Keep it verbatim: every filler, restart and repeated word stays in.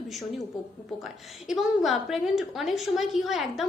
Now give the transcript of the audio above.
ভীষণই উপ- উপকার। এবং প্রেগনেন্ট অনেক সময় কি হয়, একদম।